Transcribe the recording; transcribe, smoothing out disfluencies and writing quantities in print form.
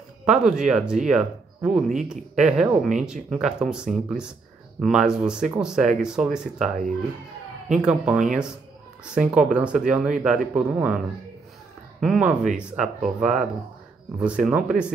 Para o dia a dia, o Unick é realmente um cartão simples, mas você consegue solicitar ele em campanhas sem cobrança de anuidade por um ano. Uma vez aprovado, você não precisa.